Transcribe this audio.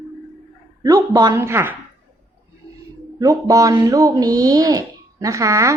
ลูกบอลค่ะ ลูกบอลลูกนี้นะคะ